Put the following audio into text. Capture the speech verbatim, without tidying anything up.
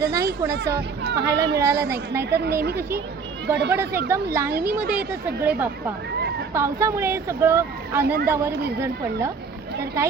नाही कोणाचं पाहायला मिळालं नाही, नाहीतर नेहमी कशी गडबड असं एकदम लाईनीमध्ये येतं सगळे बाप्पा. पावसामुळे सगळं आनंदावर विरजण पडलं. तर काही.